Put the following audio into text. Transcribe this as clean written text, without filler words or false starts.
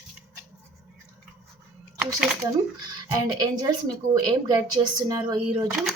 చూసేస్తాను. And angels మీకు ఏం guide చేస్తున్నారు ఈరోజు?